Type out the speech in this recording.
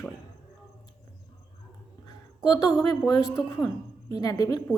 কত হবে বয়স তখন? বীণা দেবীর।